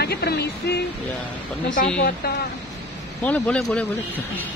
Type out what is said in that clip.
Lagi permisi. Ya, permisi. Numpang foto. Boleh, boleh, boleh, boleh.